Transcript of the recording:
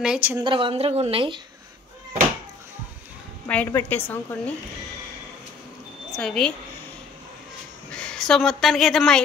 ఉన్నాయి, చిందరవందరగా ఉన్నాయి, బయట పెట్టేసాం కొన్ని. సో ఇవి. సో మొత్తానికైతే మా